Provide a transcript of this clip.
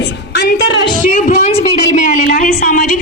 आंतरराष्ट्रीय bronze medal मिळालेला आहे सामाजिक.